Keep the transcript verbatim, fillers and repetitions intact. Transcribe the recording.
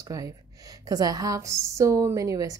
Subscribe, because I have so many recipes.